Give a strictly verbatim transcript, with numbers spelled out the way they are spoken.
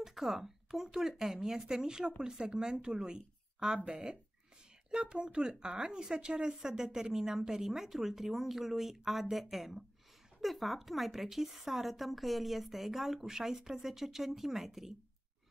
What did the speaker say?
Că punctul M este mijlocul segmentului A B, la punctul A ni se cere să determinăm perimetrul triunghiului A D M. De fapt, mai precis, să arătăm că el este egal cu șaisprezece centimetri.